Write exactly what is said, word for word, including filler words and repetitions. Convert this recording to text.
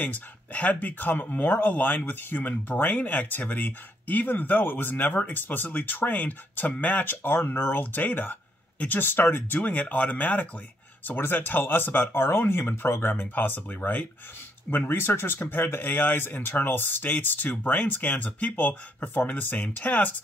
Had become more aligned with human brain activity, even though it was never explicitly trained to match our neural data. It just started doing it automatically. So what does that tell us about our own human programming, possibly, right? When researchers compared the A I's internal states to brain scans of people performing the same tasks,